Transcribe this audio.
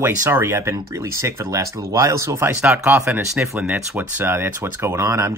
Way, sorry, I've been really sick for the last little while, so if I start coughing and sniffling, that's what's going on. I'm